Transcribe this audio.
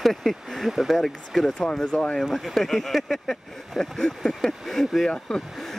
About as good a time as I am.